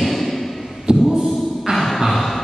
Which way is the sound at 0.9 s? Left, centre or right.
Right.